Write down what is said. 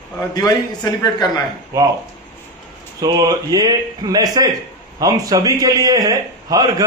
Diwali celebrate करना है। वाह, सो ये मैसेज हम सभी के लिए है, हर घर।